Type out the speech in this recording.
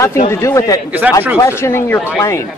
Nothing to do with it. Is that true, I'm questioning your claim.